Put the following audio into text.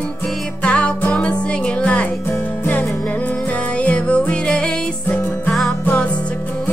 Keep out, come and sing it like na na na na every day. Stick my iPod stuck on.